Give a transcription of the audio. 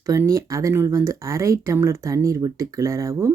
பண்ணி அதனுள் வந்து அரை டம்ளர் தண்ணீர் விட்டு கிளறவும்.